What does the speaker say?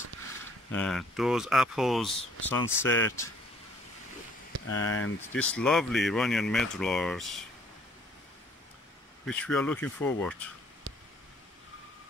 Those apples, sunset, and this lovely Iranian medlars, which we are looking forward to.